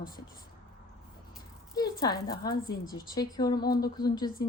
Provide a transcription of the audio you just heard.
18. Bir tane daha zincir çekiyorum. 19.